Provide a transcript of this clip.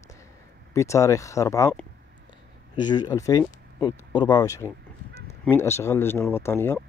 بتاريخ 4/2/2024 من أشغال اللجنة الوطنية.